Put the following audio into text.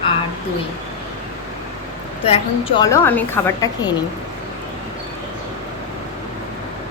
আর দই। তো এখন চলো আমি খাবারটা খেয়ে নিই।